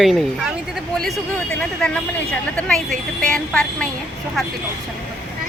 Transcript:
काही नाही. आम्ही तिथे पोलीस उभे होते ना, तर त्यांना पण विचारलं, तर नाहीच आहे इथे पे अँड पार्क नाही आहे. सो हाच एक ऑप्शन आहे फक्त.